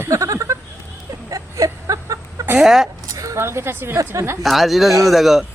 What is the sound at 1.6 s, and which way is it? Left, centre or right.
Chicken, right.